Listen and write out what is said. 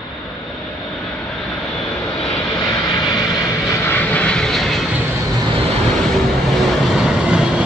(no speech)